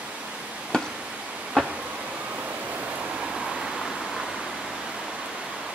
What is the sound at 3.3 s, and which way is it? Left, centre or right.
Waterfall, centre.